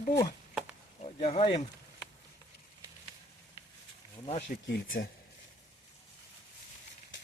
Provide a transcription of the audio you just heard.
Одягаємо в наші кільця.